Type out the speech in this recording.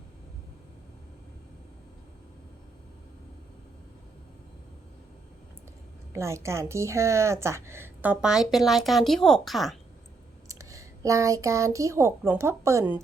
รายการที่ 5จ้ะ ต่อไปเป็นรายการที่ 6 ค่ะ รายการที่ 6 หลวงพ่อเปิ่น